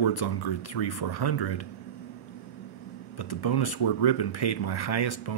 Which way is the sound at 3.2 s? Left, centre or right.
Left.